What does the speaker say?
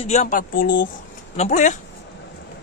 Dia 40 60 ya.